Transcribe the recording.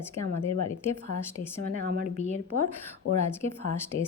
আজকে আমাদের বাড়িতে ফার্স্ট এসেছে, মানে আমার বিয়ের পর ওর আজকে ফার্স্ট।